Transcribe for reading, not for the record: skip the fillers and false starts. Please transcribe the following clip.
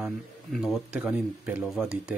Note te kan in pe lova detail.